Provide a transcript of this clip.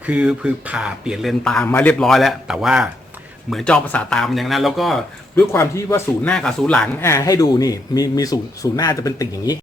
คือผ่าเปลี่ยนเลนส์ตามมาเรียบร้อยแล้ว แต่ว่า เหมือนจอประสาทตามอย่างนั้น แล้วก็ด้วยความที่ว่าศูนย์หน้ากับศูนย์หลังให้ดูนี่มีศูนย์หน้าจะเป็นติ่งอย่างนี้